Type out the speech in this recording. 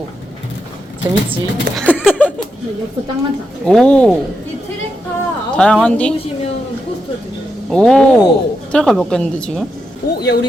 재밌지? 네, 옆에 딱 맞아. 오. 이 트랙터 다양한디? 모으시면 포스터 드려요. 오. 트랙터 몇 개인데 지금? 오, 야, 우리.